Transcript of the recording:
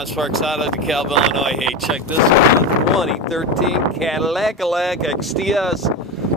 Sparks Auto, DeKalb, Illinois. Hey, check this out. 2013 Cadillac XTS.